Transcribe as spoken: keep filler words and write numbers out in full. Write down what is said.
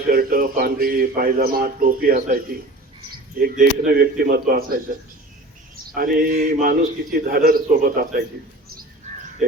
Shirt, पांढरी पायजामा, टोपी असायची. एक देखणं व्यक्तिमत्व असायचं आणि माणुसकीची धारर सोबत असायची.